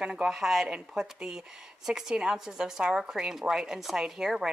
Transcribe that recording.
Going to go ahead and put the 16 ounces of sour cream right inside here, right